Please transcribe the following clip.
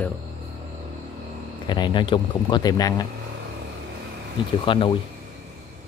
Được. Cái này nói chung cũng có tiềm năng á, nhưng chịu khó nuôi.